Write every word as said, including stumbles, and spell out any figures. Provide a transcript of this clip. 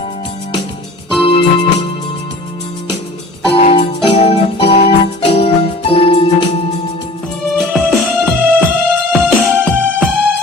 (no speech)